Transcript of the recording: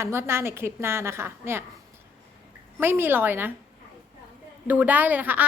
นวดหน้าในคลิปหน้านะคะ เนี่ย ไม่มีรอยนะ ดูได้เลยนะคะ